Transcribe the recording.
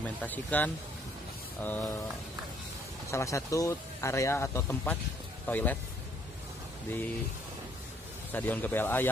Mendokumentasikan salah satu area atau tempat toilet di Stadion GBLA.